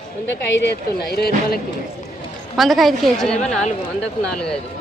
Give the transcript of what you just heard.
100కు 5 ఎత్తున్నా, 20 రూపాయల కిలో. 100కు 5 కేజీలు. అదేమో 4, 100కు 4 5.